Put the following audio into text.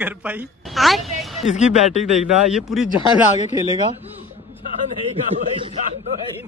कर पाई। इसकी बैटिंग देखना, ये पूरी जान आगे खेलेगा।